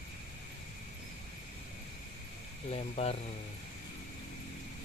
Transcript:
Lempar.